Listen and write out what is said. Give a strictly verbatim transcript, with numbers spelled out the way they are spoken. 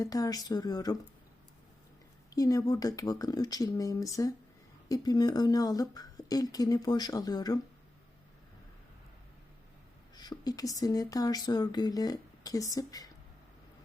Ters örüyorum. Yine buradaki bakın üç ilmeğimizi ipimi öne alıp ilkini boş alıyorum. Şu ikisini ters örgüyle kesip.